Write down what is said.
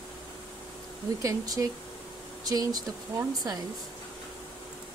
We can change the font size.